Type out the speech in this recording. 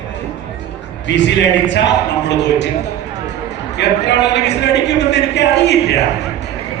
വിസിലടിച്ച നമ്മൾ തോറ്റ്. എത്ര ആളുകൾ വിസിലടിക്കുമെന്ന് എനിക്ക് അറിയില്ല.